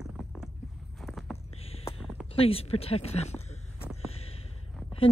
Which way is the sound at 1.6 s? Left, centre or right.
Left.